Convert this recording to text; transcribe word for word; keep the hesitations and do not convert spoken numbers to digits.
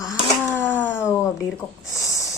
அப்படி இருக்கும்.